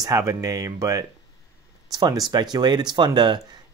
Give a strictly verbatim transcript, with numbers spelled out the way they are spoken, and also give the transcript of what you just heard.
Have a name, but it's fun to speculate. It's fun to